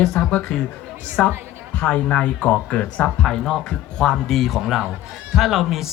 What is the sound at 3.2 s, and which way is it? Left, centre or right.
Speech, centre.